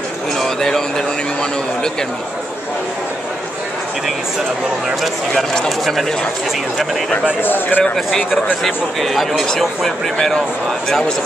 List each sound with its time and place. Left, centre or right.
0.4 s a sound: centre
7.4 s speech: left
7.8 s a man's voice: centre